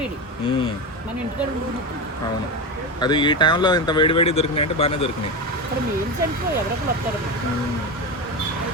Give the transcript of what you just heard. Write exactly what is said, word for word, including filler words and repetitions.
ఉమ్, మనం ఇంటికాడ వండుకున్నప్పుడు. అవును, అది ఈ టైంలో ఇంత వేడి వేడి దొరికినాయి అంటే బాగానే దొరికినాయి. ఇక్కడ మీల్స్ అంటే ఎవరొకరు వస్తారు. ఉమ్.